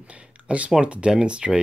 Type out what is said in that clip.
I just wanted to demonstrate.